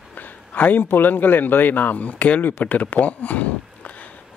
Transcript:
ஐம்புலன்கள் என்பதை நாம் கேள்விப்பட்டிருப்போம்.